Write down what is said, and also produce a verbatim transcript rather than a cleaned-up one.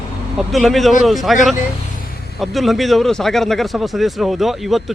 ಅಬ್ದುಲ್ ಹಮೀದ್ ಅವರು ಸಾಗರ ಅಬ್ದುಲ್ ಹಮೀದ್ ಅವರು ಸಾಗರ ನಗರಸಭಾ ಸದಸ್ಯರು ಹೌದು. ಇವತ್ತು.